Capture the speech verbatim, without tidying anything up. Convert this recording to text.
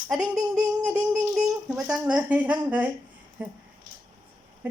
อะดิ้งดิ้งดิ้งอะดิ้งดิ้งดิ้งมาจังเลยจังเลย.